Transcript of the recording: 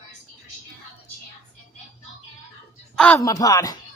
Off my pod.